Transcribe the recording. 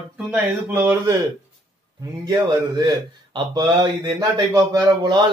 மட்டும்தான் எதுக்குள்ள வருது? இங்க வருது. அப்ப இது என்ன type of parabola?